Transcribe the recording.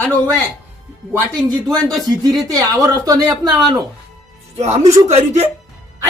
અને હવે વોટિંગ જીતવું હોય ને તો સીધી રીતે, આવો રસ્તો નહીં અપનાવવાનો. તો અમે શું કર્યું તે?